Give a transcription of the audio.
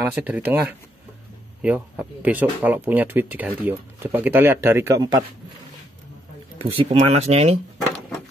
Panasnya dari tengah. Yo, besok kalau punya duit diganti yo. Coba kita lihat dari keempat busi pemanasnya ini.